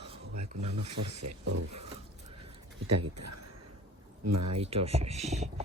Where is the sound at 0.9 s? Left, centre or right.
Right.